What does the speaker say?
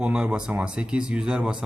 Onlar basamağı 8, yüzler basamağı.